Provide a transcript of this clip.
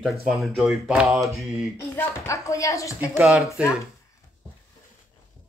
Tak zwany joypadzik. A kojarzysz tego I karty.